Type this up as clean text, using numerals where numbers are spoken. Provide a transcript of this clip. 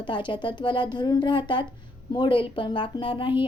स्वतःच्या तत्वाला धरून राहतात. मोडेल पण वाकणार नाही.